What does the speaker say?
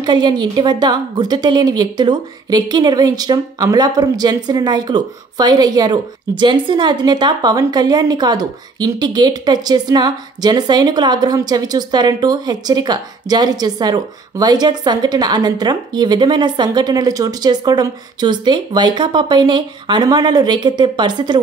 కళ్యాణ్ ఇంటి వద్ద గుర్తు తెలియని వ్యక్తులు రెక్కీ నిర్వహించడం అమలాపురం జనసేన నాయకులు ఫైర్ అయ్యారు. జనసేన అధినేత పవన్ కళ్యాణ్ ని కాదు, ఇంటి గేటు టచ్ చేసిన జన సైనికుల ఆగ్రహం చవిచూస్తారంటూ హెచ్చరిక జారీ చేశారు. వైజాగ్ సంఘటన అనంతరం ఈ విధమైన సంఘటనలు చోటు చేసుకోవడం చూస్తే వైకాపాపైనే అనుమానాలు రేకెత్తే పరిస్థితులు.